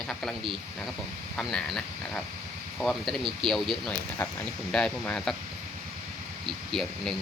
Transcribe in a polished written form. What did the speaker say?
นะครับกำลังดีนะครับผมความหนานะครับ เพราะว่ามันจะได้มีเกลียวเยอะหน่อยนะครับ อันนี้ผมได้ประมาณสัก กี่เกลียวหนึ่ง